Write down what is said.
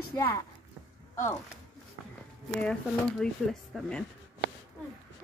That? Oh. Y allá están los rifles también.